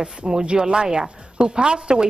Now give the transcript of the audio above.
Moji Olaiya, who passed away.